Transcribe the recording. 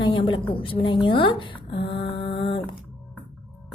Yang berlaku sebenarnya.